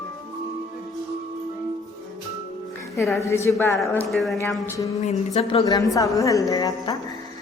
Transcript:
रात्रीचे 12 वाजले आणि आमची मेहंदीचा प्रोग्राम चालू झालेला आहे आता.